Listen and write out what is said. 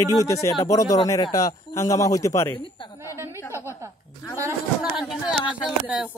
Ready হইতেছে, এটা বড় ধরনের একটা হাঙ্গামা হইতে পারে।